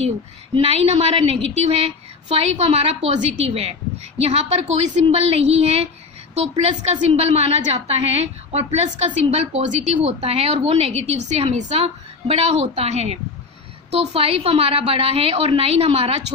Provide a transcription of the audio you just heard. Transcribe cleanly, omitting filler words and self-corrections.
9 हमारा नेगेटिव है, 5 हमारा पॉजिटिव है। यहाँ पर कोई सिंबल नहीं है तो प्लस का सिंबल माना जाता है और प्लस का सिंबल पॉजिटिव होता है और वो नेगेटिव से हमेशा बड़ा होता है। तो 5 हमारा बड़ा है और 9 हमारा।